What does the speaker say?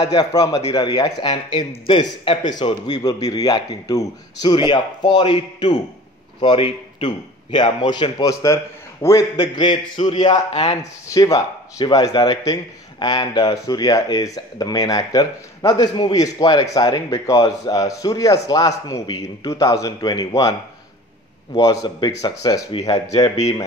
Raja from Adira Reacts, and in this episode we will be reacting to Suriya 42, yeah, motion poster with the great Suriya and Shiva. Shiva is directing and Suriya is the main actor. Now this movie is quite exciting because Suriya's last movie in 2021 was a big success. We had Jai Bhim.